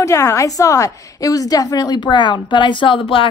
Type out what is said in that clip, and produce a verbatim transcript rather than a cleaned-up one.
Dad, I saw it. It was definitely brown, but I saw the black.